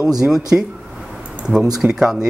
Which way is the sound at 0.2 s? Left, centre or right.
Centre.